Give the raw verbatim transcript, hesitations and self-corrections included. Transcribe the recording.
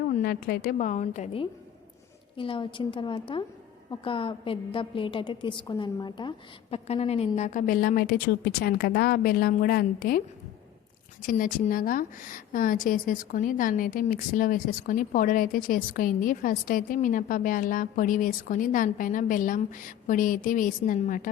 ఉన్నట్లయితే బాగుంటుంది. ఇలా వచ్చిన తర్వాత ఒక పెద్ద ప్లేట్ అయితే తీసుకుందనమాట. పక్కన నేను ఇందాక బెల్లం అయితే చూపించాను కదా, ఆ బెల్లం కూడా అంతే చిన్న చిన్నగా చేసేసుకొని దాన్ని అయితే మిక్సీలో వేసేసుకొని పౌడర్ అయితే చేసుకుంది. ఫస్ట్ అయితే మినప బెల్ల పొడి వేసుకొని దానిపైన బెల్లం పొడి అయితే వేసిందనమాట.